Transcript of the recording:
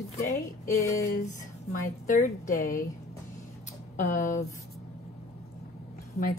Today is my third day of my